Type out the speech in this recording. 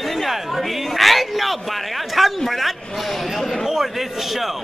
Ain't nobody got time for that. Or this show.